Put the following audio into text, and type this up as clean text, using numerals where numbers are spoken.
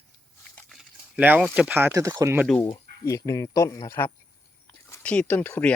แล้วจะพาทุกคนมาดูอีกหนึ่งต้นนะครับ ที่ต้นทุเรียน